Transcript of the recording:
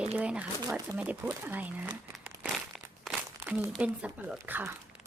เรื่อยๆนะคะแต่ว่าจะไม่ได้พูดอะไรนะ อันนี้เป็นสับปะรดค่ะ